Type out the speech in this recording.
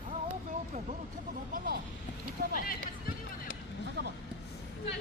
아, 오페, 오페. 너는 템포 너무 빨라. 못 잡아. 다 잡아.